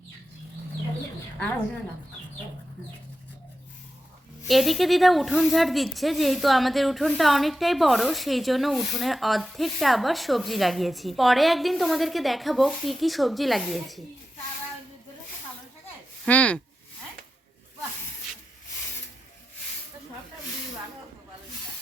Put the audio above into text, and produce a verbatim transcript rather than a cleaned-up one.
এদিকে দিদা উঠোন ঝাড় দিচ্ছে, যেহেতু আমাদের উঠোনটা অনেকটাই বড় সেই জন্য উঠোনের অর্ধেকটা আবার সবজি লাগিয়েছি। পরে একদিন তোমাদেরকে দেখাবো কি কি সবজি লাগিয়েছি। হুম।